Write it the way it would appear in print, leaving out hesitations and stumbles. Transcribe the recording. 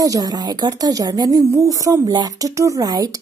जा रहा है, घटता जा रहा है। When we move from left to right,